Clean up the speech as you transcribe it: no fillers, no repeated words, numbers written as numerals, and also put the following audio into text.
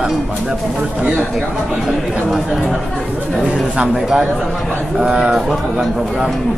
Kepada pengurus LPTQ tingkat kecamatan. Jadi saya sampaikan program-program.